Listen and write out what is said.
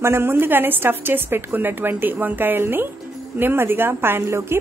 మనం ముందుగానే స్టఫ్ చేసి పెట్టుకున్నటువంటి వంకాయల్ని నెమ్మదిగా ప్యాన్లోకి